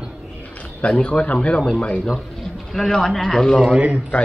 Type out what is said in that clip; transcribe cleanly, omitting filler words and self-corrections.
แต่อันนี้เขาก็ทำให้เราใหม่ๆเนาะ ร้อนๆนะคะ ร้อนๆไก่